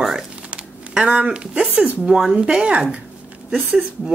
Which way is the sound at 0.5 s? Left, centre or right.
Centre.